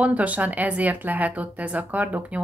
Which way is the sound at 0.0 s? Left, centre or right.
Right.